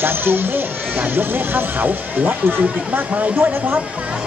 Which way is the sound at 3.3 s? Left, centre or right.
Right.